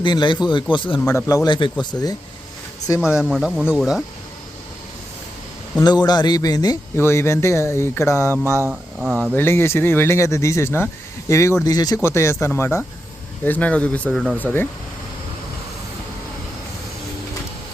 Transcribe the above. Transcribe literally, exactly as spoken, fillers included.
దీని లైఫ్ ఎక్కువ వస్తుంది అనమాట, ప్లవ్ లైఫ్ ఎక్కువ వస్తుంది. సేమ్ అదే అనమాట. ముందు కూడా ముందు కూడా అరిగిపోయింది. ఇగో ఇవంతే ఇక్కడ మా వెల్డింగ్ చేసిర్రు. ఈ వెల్డింగ్ అయితే తీసేసిన, ఇవి కూడా తీసేసి కొత్త చేస్తాను అనమాట. వేసినాక చూపిస్తాను చూడండి ఒకసారి.